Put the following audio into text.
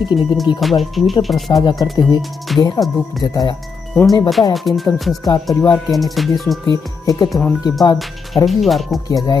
के निधन की खबर ट्विटर पर साझा करते हुए गहरा दुख जताया। उन्होंने बताया कि अंतिम संस्कार परिवार के अन्य सदस्यों के एकत्र होने के बाद रविवार को किया जाएगा।